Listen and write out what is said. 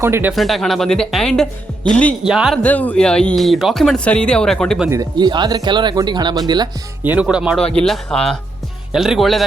ಅಕೌಂಟಿಗೆ ಡೆಫಿನೆಟಾಗಿ ಹಣ ಬಂದಿದೆ. ಆ್ಯಂಡ್ ಇಲ್ಲಿ ಯಾರ್ದು ಈ ಡಾಕ್ಯುಮೆಂಟ್ ಸರಿ ಇದೆ, ಅವ್ರ ಅಕೌಂಟಿಗೆ ಬಂದಿದೆ. ಆದರೆ ಕೆಲವರ ಅಕೌಂಟಿಗೆ ಹಣ ಬಂದಿಲ್ಲ. ಏನೂ ಕೂಡ ಮಾಡುವಾಗಿಲ್ಲ. ಎಲ್ರಿಗೂ ಒಳ್ಳೇದಾಗಲಿ.